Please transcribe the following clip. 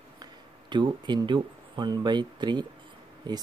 2 into 1 by 3 is.